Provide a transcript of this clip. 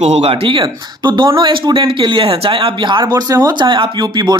होगा, ठीक है। तो दोनों स्टूडेंट के लिए है, चाहे आप बिहार बोर्ड से हो चाहे आप यूपी बोर्ड।